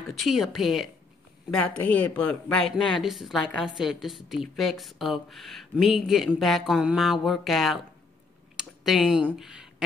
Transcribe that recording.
A chia pet about the head, but right now this is, like I said, this is the effects of me getting back on my workout thing.